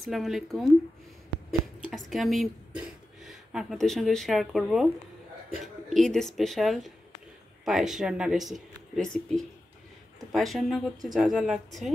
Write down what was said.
আসসালামু আলাইকুম। আজকে আমি আপনাদের সঙ্গে শেয়ার করব ঈদ স্পেশাল পায়েস রান্নার রেসিপি। তো পায়েস রান্না করতে যা যা লাগছে।